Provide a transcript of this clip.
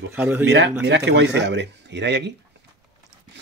Claro, mira, mira qué guay se abre. Mira ahí aquí.